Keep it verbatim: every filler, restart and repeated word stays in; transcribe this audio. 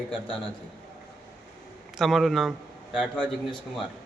કરતા નથી. તમારું નામ? રાઠવા જિગ્નેશ કુમાર.